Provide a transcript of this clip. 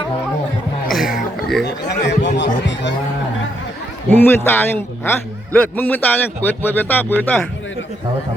โอเค มึงมืนตายังฮะเลิศมึงมืนตายังเปิดแว่นตาเปิดแว่นตา เขา